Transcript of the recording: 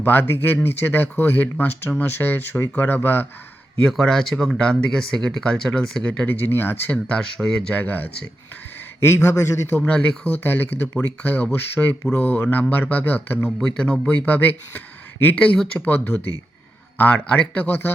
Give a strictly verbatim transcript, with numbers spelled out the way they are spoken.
বাঁদিকের নিচে দেখো হেডমাস্টার মশাইয়ের সই করা বা ইয়ে করা আছে এবং ডান দিকে secretary, cultural secretary যিনি আছেন তার সইয়ের জায়গা আছে। এইভাবে যদি তোমরা লেখো তাহলে কিন্তু পরীক্ষায় অবশ্যই পুরো নাম্বার পাবে, অর্থাৎ নব্বইতে নব্বই পাবে। এটাই হচ্ছে পদ্ধতি। আর আরেকটা কথা।